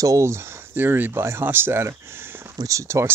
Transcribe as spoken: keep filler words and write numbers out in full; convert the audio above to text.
Old theory by Hofstadter, which talks